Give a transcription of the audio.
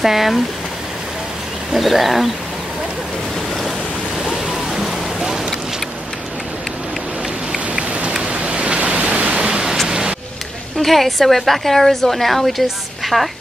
Sam over there. Okay, so we're back at our resort now. We just packed.